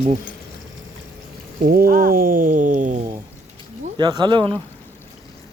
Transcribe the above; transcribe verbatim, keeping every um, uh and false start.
Bu. Oo. Yakala onu.